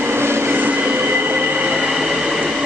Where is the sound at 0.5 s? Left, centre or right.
Right.